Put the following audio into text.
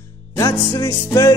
ნაცრისფერი.